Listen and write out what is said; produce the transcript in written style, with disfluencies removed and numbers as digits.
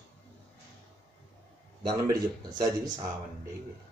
దండం పెట్టి చెప్తున్నా, చదివి సావండి.